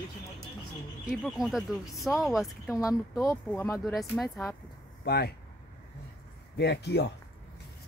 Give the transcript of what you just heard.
E por conta do sol, as que estão lá no topo amadurecem mais rápido. Pai, vem aqui, ó.